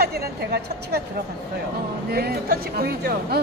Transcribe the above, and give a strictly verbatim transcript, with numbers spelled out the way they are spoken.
사진은 제가 터치가 들어갔어요. 어, 네. 여기 터치 보이죠? 어.